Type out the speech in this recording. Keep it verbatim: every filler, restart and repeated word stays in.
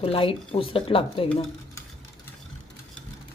Light पुसट लागतो एकदम.